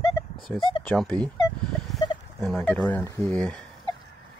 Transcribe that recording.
See, it's jumpy, and I get around here.